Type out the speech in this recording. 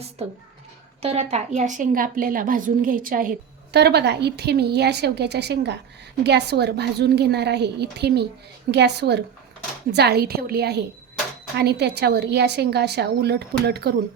असतं. तर आता या शेंगा आपल्याला भाजून घ्यायच्या आहेत. तर बघा, इथे मी या शेवग्याच्या शेंगा गॅसवर भाजून घेणार आहे. इथे मी गॅसवर जाळी ठेवली आहे आणि त्याच्यावर या शेंगा अशा उलट पुलट करून.